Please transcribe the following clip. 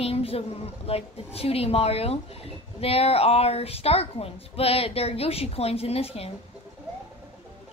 Games of like the 2D Mario, there are star coins, but there are Yoshi coins in this game.